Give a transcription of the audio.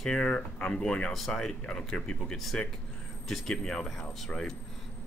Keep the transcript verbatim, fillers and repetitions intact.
Care. I'm going outside. I don't care if people get sick. Just get me out of the house, right?